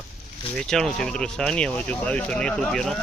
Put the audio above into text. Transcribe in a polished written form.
વેચાણું છે મિત્રો સાનિયા મરચું 2201 રૂપિયાનો.